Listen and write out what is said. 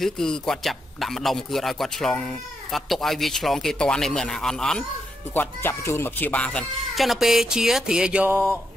គឺគាត់ចាប់ដាក់ម្ដុំគឺអត់ឲ្យគាត់ឆ្លងគាត់ទុកឲ្យវាឆ្លងគេតន់នេះមើលអាណាអន់អន់គឺគាត់ចាប់បញ្ជូនមកព្យាបាលសិន។ចុះនៅពេលជាធាយក។